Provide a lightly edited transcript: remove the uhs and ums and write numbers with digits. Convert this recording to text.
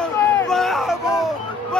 ¡Vamos!